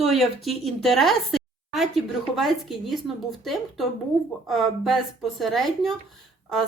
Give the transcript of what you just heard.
Відстояв ті інтереси. Брюховецький дійсно був тим, хто був безпосередньо.